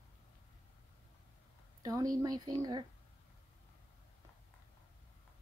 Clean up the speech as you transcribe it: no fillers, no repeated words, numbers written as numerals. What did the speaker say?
Don't eat my finger.